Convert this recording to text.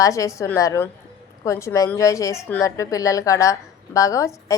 చేస్తున్నారు. కొంచెం ఎంజాయ్ చేస్తున్నట్టు పిల్లలు కూడా బాగా.